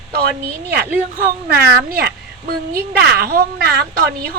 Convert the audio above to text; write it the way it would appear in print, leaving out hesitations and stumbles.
ตอนนี้เนี่ยเรื่องห้องน้ำเนี่ย มึงยิ่งด่าห้องน้ำตอนนี้